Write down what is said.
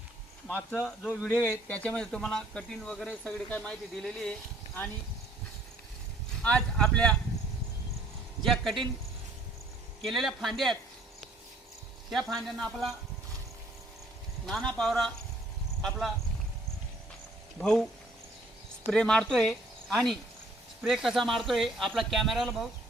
मागचा जो व्हिडिओ आहे त्याच्यामध्ये तुम्हाला कठीण वगैरे सगळी काय माहिती दिलेली आहे. आणि आज आपल्या ज्या कठीण केलेल्या फांद्या आहेत त्या फांद्यांना आपला नाना पावरा आपला भाऊ स्प्रे मारतोय आणि स्प्रे कसा मारतोय आपला कॅमेराला भाऊ.